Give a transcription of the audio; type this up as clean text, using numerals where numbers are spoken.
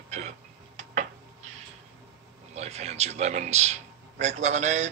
Pit. When life hands you lemons, Make lemonade.